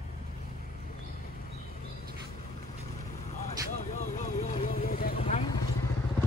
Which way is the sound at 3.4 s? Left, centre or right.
Left.